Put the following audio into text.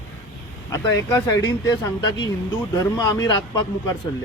आतां एका सायडीन ते सांगता की हिंदू धर्म आमी राखपाक मुखार सरले.